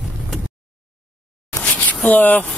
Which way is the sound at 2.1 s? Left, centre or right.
Left.